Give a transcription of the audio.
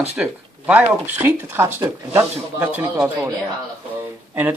Stuk. Waar je ook op schiet, het gaat stuk. En dat vind ik wel het voordeel. En het